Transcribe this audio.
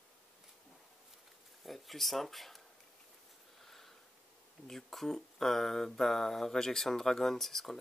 Ça va être plus simple. Du coup, bah, Rejection Dragon, c'est ce qu'on